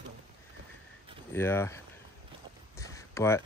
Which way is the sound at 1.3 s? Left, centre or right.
Centre.